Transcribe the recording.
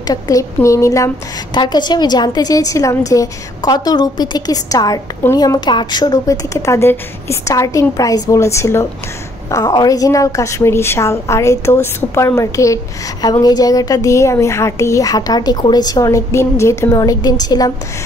একটা ক্লিপ নিয়ে নিলাম। তার কাছে আমি জানতে চেয়েছিলাম যে কত রুপি থেকে স্টার্ট। উনি আমাকে 800 রুপি থেকে তাদের স্টার্টিং প্রাইস বলেছিল, অরিজিনাল কাশ্মীরি শাল। আর এই তো সুপার মার্কেট, এবং এই জায়গাটা দিয়ে আমি হাঁটাহাঁটি করেছি অনেক দিন, যেহেতু আমি অনেক দিন ছিলাম।